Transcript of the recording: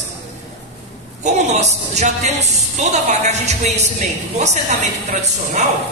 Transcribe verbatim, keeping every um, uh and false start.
Como nós já temos toda a bagagem de conhecimento no assentamento tradicional,